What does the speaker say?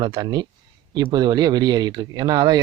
தண்ணி இப்போ இது வழியாக வெளியேறிட்டு இருக்கு. ஏன்னா அதான்.